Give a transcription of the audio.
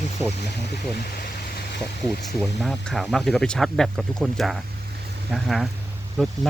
สนนะฮะทุกคน เกาะกูดสวยมากขาวมากเดี๋ยวเราไปชาร์จแบตก่อนทุกคนจ๋า นะฮะรถ